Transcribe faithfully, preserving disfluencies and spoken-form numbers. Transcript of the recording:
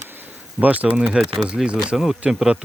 Бачите, вони геть розлізлися. Ну, температура.